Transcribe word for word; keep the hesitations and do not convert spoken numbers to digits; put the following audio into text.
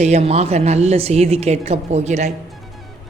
நிச்சயமாக நல்ல செய்தி கேட்கப் போகிறாய்.